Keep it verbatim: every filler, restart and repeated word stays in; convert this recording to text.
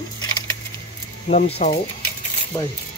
Năm, sáu, bảy.